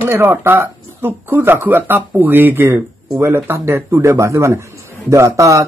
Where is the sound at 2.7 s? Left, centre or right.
Right.